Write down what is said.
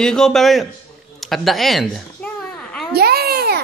You go back at the end. No, I Yeah.